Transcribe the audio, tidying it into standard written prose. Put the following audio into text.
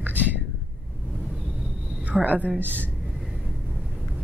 For others.